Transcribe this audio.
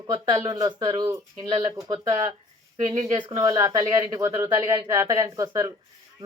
కొత్త అల్లుళ్ళు వస్తారు ఇళ్ళకు, కొత్త పెళ్ళిళ్ళు చేసుకున్న వాళ్ళు ఆ తల్లిగారింటికి పోతారు, తల్లిగారింటికి అత్తగారింటికి వస్తారు.